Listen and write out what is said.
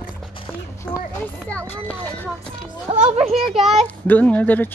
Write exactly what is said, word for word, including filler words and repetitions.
Four is that one that costs Oh, over here, guys. Doon nga, diretso.